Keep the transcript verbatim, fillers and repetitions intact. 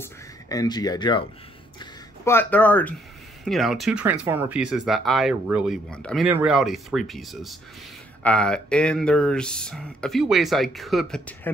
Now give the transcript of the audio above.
And G I. Joe. But there are, you know, two Transformer pieces that I really want. I mean, in reality, three pieces. Uh, and there's a few ways I could potentially